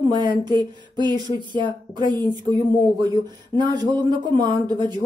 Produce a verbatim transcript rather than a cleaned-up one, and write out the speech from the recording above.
Документи пишуться українською мовою. Наш головнокомандувач.